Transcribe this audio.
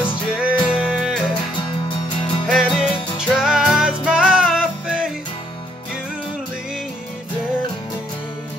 Yeah. And it tries my faith, you leaving me.